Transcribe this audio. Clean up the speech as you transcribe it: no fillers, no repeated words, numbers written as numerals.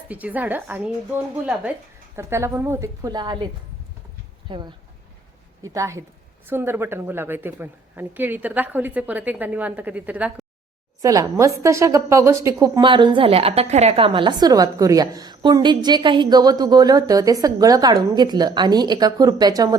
तिची झाडं आणि दोन गुलाब आहेत, तर त्याला पण बहुतेक फुलं आलेत. हे बघा, इथं आहेत सुंदर बटन गुलाब आहे ते पण. आणि केळी तर दाखवलीच आहे, परत एकदा निवांत कधीतरी दाखव. चला, मस्त अशा गप्पा गोष्टी खूप मारून झाल्या, आता खऱ्या कामाला सुरुवात करूया. कुंडीत जे काही गवत उगवलं होतं ते सगळं काढून घेतलं आणि एका खुरप्याच्या.